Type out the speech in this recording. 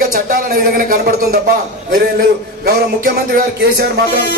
చట్టాలనే విధంగానే కనపడుతుంది తప్ప వేరేం లేదు. గౌరవ ముఖ్యమంత్రి గారు కేసీఆర్ మాత్రం.